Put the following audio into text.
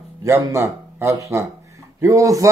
Ямна, астына. И ол.